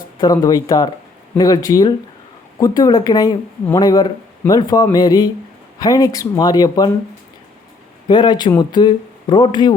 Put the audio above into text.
திறந்து வைத்தார். நிகழ்ச்சியில் குத்துவிளக்கினை முனைவர் மெல்ஃபா மேரி, ஹைனிக்ஸ் மாரியப்பன், பேராட்சி முத்து, ரோட்டரி.